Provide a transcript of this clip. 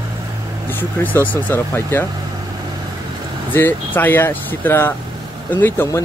Jisu Khristo swngcharo phaikha je chaya sitra wngwi tongmani.